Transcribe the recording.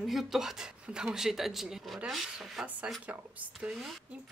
Meio torta. Vou dar uma ajeitadinha. Agora é só passar aqui, ó, o estanho.